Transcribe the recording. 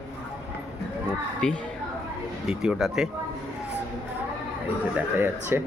মূর্তি দ্বিতীয়টাতে এই যে দেখা যাচ্ছে।